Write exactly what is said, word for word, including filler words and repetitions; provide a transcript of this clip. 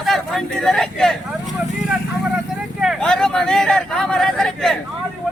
பண்டிதருக்கு, கரும வீரர் காமராஜருக்கு, கரும வீரர் காமராஜருக்கு.